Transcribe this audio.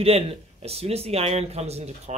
You didn't, as soon as the iron comes into contact